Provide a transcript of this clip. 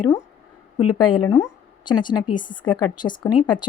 మీరు ఉల్లిపాయలను చిన్న చిన్న పీసెస్గా కట్ చేసుకుని పచ్చి